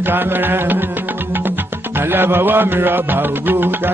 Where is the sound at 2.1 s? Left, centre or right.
Right.